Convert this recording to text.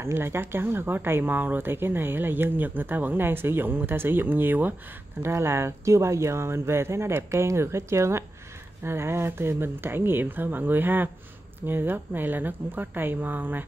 Là chắc chắn là có trầy mòn rồi, tại cái này là dân Nhật người ta vẫn đang sử dụng, người ta sử dụng nhiều á, thành ra là chưa bao giờ mà mình về thấy nó đẹp keng được hết trơn á. Thì mình trải nghiệm thôi mọi người ha. Như góc này là nó cũng có trầy mòn nè.